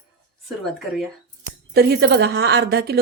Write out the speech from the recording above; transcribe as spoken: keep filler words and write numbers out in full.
सुरुवात करूया. तर हिथं बघा, हा अर्धा किलो.